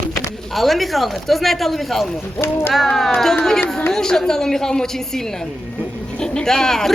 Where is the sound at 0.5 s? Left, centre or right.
Centre.